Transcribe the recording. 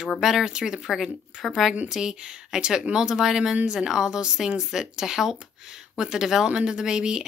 Were better through the pregnancy. I took multivitamins and all those things that to help with the development of the baby.